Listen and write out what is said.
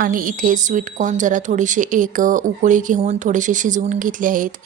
आणि इथे स्वीटकॉर्न जरा थोडेसे एक उकळी घेऊन थोडेसे शिजवून घेतले आहेत.